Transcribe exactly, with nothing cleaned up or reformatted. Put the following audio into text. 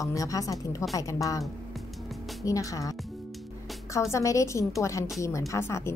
ของเนื้อผ้าซาตินทั่วไปกันบ้าง นี่นะคะ เขาจะไม่ได้ทิ้งตัวทันทีเหมือนผ้าซาติน